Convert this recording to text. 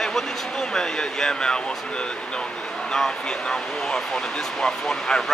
Hey, what did you do, man? Yeah, man, I was in the non-Vietnam War. I fought in this war. I fought in Iraq.